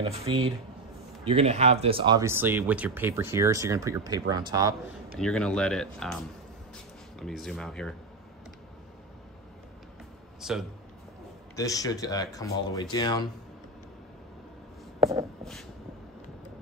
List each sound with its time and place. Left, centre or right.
0.0 s speech: centre
5.2 s speech: centre
10.4 s speech: centre
11.5 s speech: centre